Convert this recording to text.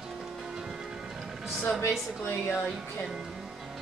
So basically, you can.